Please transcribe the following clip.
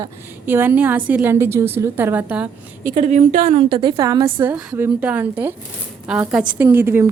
ఇవన్నీ ఆశీర్లండి జ్యూసులు. తర్వాత ఇక్కడ విమ్టో అని ఉంటుంది, ఫేమస్ విమ్టో అంటే ఖచ్చితంగా ఇది.